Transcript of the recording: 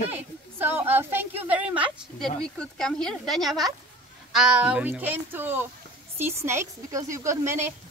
Okay, so thank you very much that we could come here. Dhanyavad. We came to see snakes because you've got many.